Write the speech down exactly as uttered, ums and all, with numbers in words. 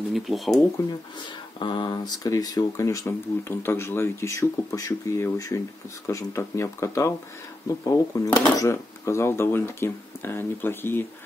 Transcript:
Неплохо окуню. Скорее всего, конечно, будет он также ловить и щуку. По щуке я его еще, скажем так, не обкатал. Но по окуню он уже показал довольно-таки неплохие.